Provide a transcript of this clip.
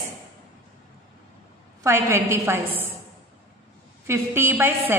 5 25s, 50 by 7.